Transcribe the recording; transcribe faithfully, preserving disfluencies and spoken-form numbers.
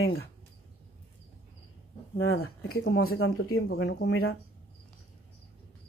Venga. Nada, es que como hace tanto tiempo que no comerá.